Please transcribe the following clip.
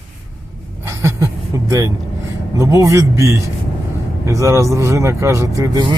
День. Ну, був відбій. І зараз дружина каже, ти диви.